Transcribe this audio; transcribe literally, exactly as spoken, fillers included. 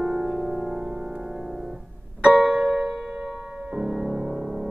(no speech)